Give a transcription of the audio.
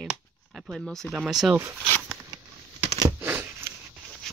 I play mostly by myself.